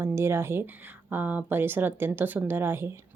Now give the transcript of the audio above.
मंदिर आहे. परिसर अत्यंत सुंदर आहे.